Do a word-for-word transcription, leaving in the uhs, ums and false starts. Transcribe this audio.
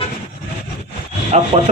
આ પત્ર.